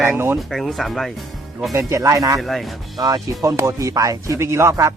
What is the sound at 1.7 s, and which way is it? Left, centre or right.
Speech, right.